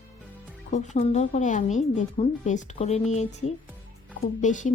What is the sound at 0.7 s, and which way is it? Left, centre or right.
A woman's voice, left.